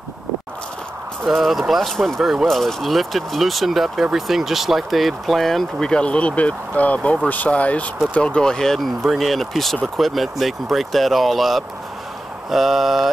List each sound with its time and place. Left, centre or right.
1.2 s speech: centre